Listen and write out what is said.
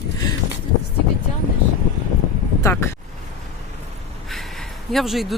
Ти стільки тянеш. Так. Я вже йду.